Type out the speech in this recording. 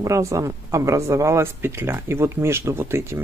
Образом образовалась петля. И вот между вот этими